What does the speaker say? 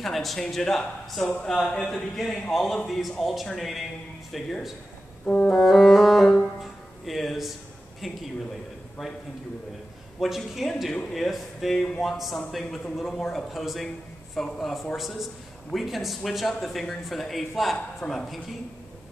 Kind of change it up. So at the beginning, all of these alternating figures is pinky related, right pinky related. What you can do if they want something with a little more opposing forces, we can switch up the fingering for the A flat from a pinky.